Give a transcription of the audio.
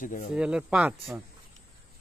সিরিয়ালের 5।